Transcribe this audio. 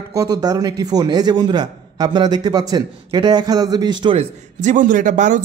কত দারুণ একটি ফোন। এই যে বন্ধুরা আপনারা দেখতে পাচ্ছেন এটা 1000 জিবি স্টোরেজ। জি বন্ধুরা, এটা 12।